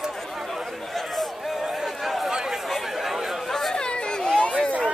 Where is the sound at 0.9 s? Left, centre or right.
Centre.